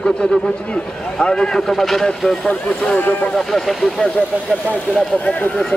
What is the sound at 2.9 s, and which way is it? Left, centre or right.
Speech, left.